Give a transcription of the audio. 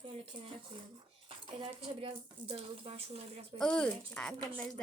Böyle kenara koyalım. Evet arkadaşlar, biraz dağıldı. Ben şunları biraz böyle kenara çekeyim. Arkadaşlar.